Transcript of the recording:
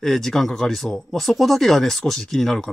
時間かかりそう。まあ、そこだけがね、少し気になるかな。